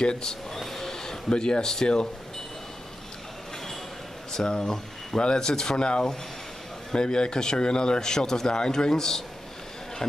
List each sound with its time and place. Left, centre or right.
0.0 s speech: centre
0.6 s a sound: centre
4.3 s speech: centre